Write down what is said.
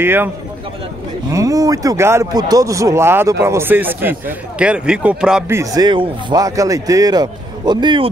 Muito galho por todos os lados, para vocês que querem vir comprar bezerro, vaca leiteira. Ô Nildo.